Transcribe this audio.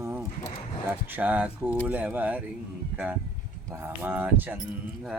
రక్షకులెవరింక Ramachandra.